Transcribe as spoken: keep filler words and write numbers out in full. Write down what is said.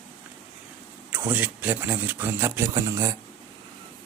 Two digit play பண்ண விருப்பம் இருந்தால் ப்ளே பண்ணுங்கள்.